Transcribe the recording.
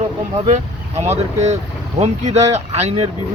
রকমভাবে আমাদেরকে হুমকি দেয়, আইনের বিভিন্ন।